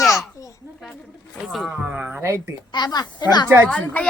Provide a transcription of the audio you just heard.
Right, பறிச்சாச்சு.